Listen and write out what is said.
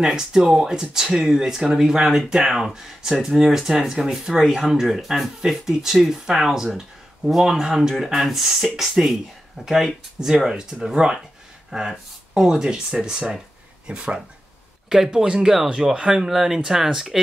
Next door, it's a 2, it's going to be rounded down. So to the nearest 10, it's going to be 352,160. Okay, zeros to the right, and all the digits stay the same in front. Okay, boys and girls, your home learning task